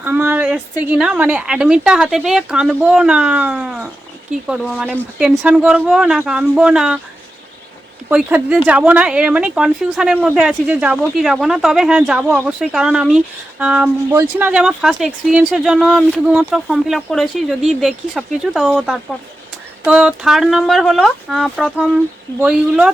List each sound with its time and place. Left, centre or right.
0.0 s speech: centre
8.1 s speech: centre